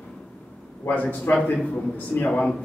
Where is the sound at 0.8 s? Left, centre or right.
Left.